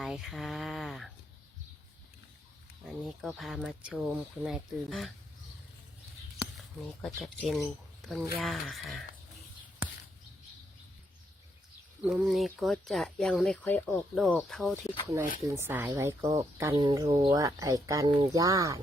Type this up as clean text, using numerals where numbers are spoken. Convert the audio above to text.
ายค่ะ วันนี้ก็พามาชมคุณนายตื่น นี้ก็จะเป็นต้นหญ้าค่ะ มุมนี้ก็จะยังไม่ค่อยออกดอกเท่าที่คุณนายตื่นสายไว้ก็กันรั้วไอ้กันหญ้า